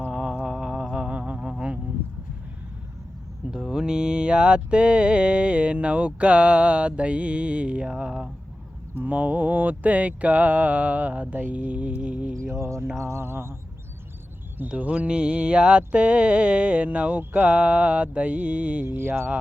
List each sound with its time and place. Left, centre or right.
0.1 s mantra: centre
1.1 s a sound: right
3.5 s mantra: centre
9.0 s mantra: right
13.1 s a sound: right
14.8 s mantra: right
18.9 s speech: right